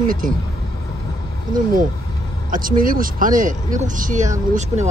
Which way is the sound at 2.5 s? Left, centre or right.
Right.